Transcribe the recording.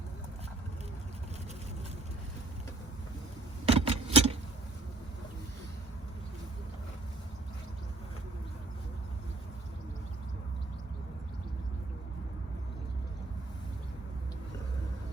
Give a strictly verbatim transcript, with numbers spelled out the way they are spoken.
(no speech)